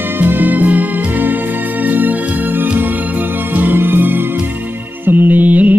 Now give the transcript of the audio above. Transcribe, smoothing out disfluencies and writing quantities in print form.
សំនៀង។